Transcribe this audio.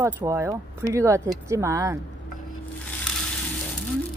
좋아요. 분리가 됐지만 한번.